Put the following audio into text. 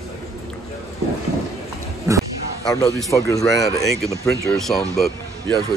I don't know if these fuckers ran out of ink in the printer or something, but you guys.